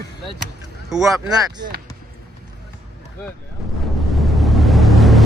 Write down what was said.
Legend. Who up next? Good, man.